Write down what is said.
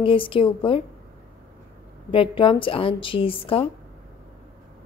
इसके ऊपर bread crumbs and चीज़ का।